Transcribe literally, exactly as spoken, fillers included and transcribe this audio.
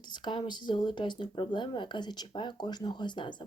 Стикаємося з величезною проблемою, яка зачіпає кожного з нас.